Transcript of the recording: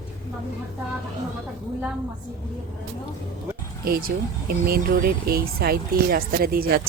দাদুর ঘরটা, ঠাকুমার ঘরটা ঘুরলাম, মাসি ঘুরিয়ে ঘোরালো। এই যে এই মেন রোডের এই সাইড দিয়ে রাস্তাটা দিয়ে যাচ্ছে।